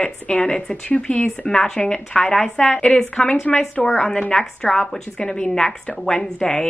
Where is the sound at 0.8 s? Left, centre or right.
Left.